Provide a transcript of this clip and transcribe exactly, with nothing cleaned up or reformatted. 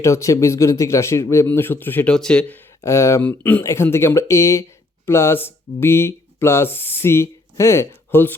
এটা হচ্ছে বীজগণিতিক রাশির উম, সূত্র। সেটা হচ্ছে আম, এখান থেকে আমরা A plus B plus C, হ্যাঁ, হোল।